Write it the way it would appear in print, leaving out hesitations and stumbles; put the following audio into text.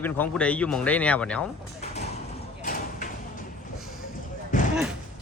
เป็นของผู้ใดอยู่หม่องใดแน่บัดนี้เอ้า